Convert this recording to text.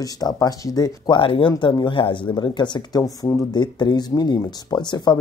Está a partir de 40 mil reais. Lembrando que essa aqui tem um fundo de 3 milímetros. Pode ser fabricada